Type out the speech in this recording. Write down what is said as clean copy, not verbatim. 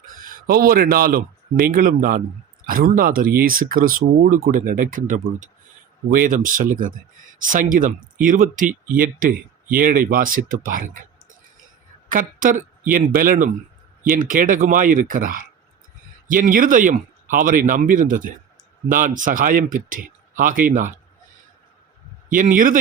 ஒவ்வொரு நாளும் நீங்களும் நானும் அருள்நாதர் இயேசு கிறிஸ்துவோடு கூட நடக்கின்ற பொழுது வேதம் சொல்லுகிறது. சங்கீதம் 28:7 வாசித்து பாருங்கள். கர்த்தர் என் பெலனும் என் கேடகமாயிருக்கிறார். என் இருதயம் அவரை நம்பியிருந்தது, நான் சகாயம் பெற்றேன். ஆகையினால் என் இருதயம்.